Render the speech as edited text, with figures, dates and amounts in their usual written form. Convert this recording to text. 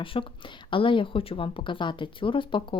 Але я хочу вам показати цю розпаковку.